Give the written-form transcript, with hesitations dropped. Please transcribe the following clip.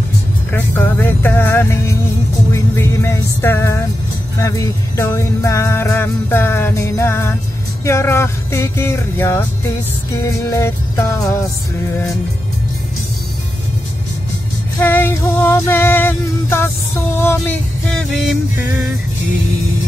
Rekka vetää niin kuin viimeistään, mä vihdoin määränpääni nään ja rahtikirjat tiskille taas lyön. Hei huomenta Suomi hyvin pyyhkii.